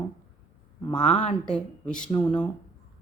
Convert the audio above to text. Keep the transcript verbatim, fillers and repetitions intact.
మా అంటే విష్ణువును.